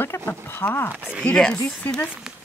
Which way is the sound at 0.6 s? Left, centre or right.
Left.